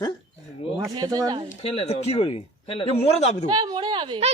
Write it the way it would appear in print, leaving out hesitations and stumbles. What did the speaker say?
ও মাছ খেতে পারবি? ফেলে দাও। কি করবি? ফেলে এ মরে যাবে তো। হ্যাঁ, মরে যাবে।